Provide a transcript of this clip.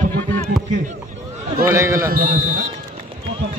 টিমের পক্ষে গোল হয়ে গেল। প্রথম।